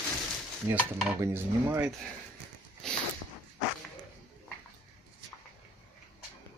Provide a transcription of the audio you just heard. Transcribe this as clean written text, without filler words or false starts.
Места много не занимает.